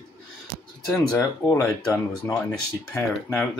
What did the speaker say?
So it turns out all I had done was not initially pair it. Now,